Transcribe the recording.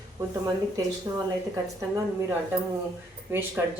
కొంతమందికి తెలిసిన వాళ్ళైతే ఖచ్చితంగా మీరు అడ్డము వేసి కట్.